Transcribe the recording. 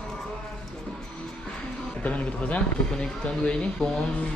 Tá vendo o que eu tô fazendo? Tô conectando ele com